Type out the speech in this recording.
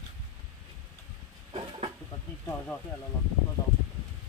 Có đi trò rồi thế là.